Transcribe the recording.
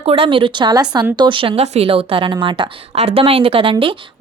కూడా మీరు చాలా సంతోషంగా ఫీల్ అవుతారనమాట. అర్థమైంది కదండి?